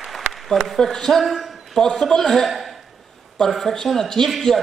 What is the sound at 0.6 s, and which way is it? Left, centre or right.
Speech, centre.